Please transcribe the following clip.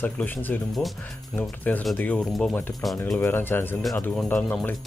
സെക്ലൂഷൻസ് വരുമ്പോൾ നിങ്ങൾ പ്രത്യേകം ശ്രദ്ധിക്കുക, ഉറുമ്പോ മറ്റ് പ്രാണികൾ വരാൻ ചാൻസ് ഉണ്ട്. അതുകൊണ്ടാണ് നമ്മൾ